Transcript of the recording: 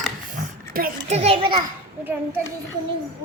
పెద్దగా అయిపోతా ఇదంతా తీసుకుని.